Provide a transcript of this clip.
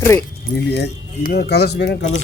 ರೀ. ಇಲ್ಲಿ ಇದು ಕಲರ್ಸ್ ಬೇಕಂದ್ರೆ ಕಲರ್ಸ್.